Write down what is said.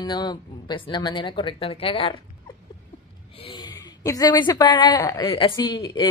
Pues la manera correcta de cagar. Y ese güey se para así.